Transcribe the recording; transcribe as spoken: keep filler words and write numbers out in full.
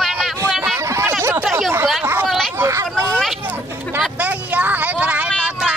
Anakmu anakku nek cedhak yo nggo aku oleh nggo kono oleh. Kabeh iya, terakhir.